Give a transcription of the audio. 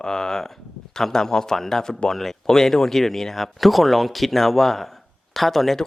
ทำตามความฝันด้านฟุตบอลเลย ผมอยากให้ทุกคนคิดแบบนี้นะครับ ทุกคนลองคิดนะว่า ถ้าตอนนี้ทุก